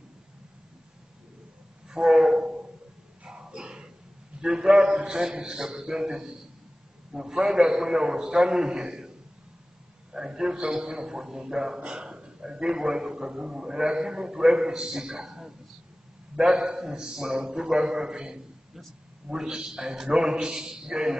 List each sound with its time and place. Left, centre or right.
1.9 s train: centre
3.3 s a sound: right
4.4 s a man's voice: centre
10.1 s a man's voice: centre
16.3 s a man's voice: right